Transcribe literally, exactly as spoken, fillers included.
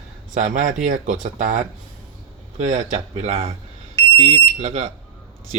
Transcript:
สามารถที่จะกด start เพื่อจับเวลา ปี๊บแล้วก็เสีย